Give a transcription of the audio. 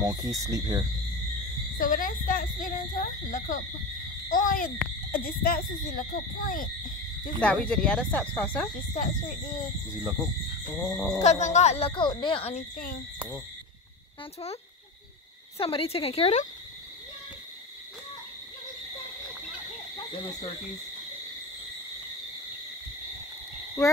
Monkey sleep here. So when I start sleeping, look up. Oh, the steps is the look up point. That we did the other steps, Pastor? The steps right there. Is it look up? Oh. Because I got look out there on the thing. Oh. Antoine? Somebody taking care of them? Them is turkeys. Where?